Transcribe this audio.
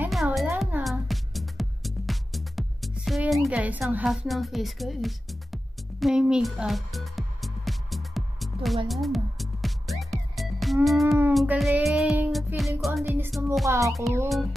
Ayan na, wala na. So, yan guys, ang half ng face ko is may makeup. Ito, wala na. Galing. Feeling ko ang linis ng mukha ko.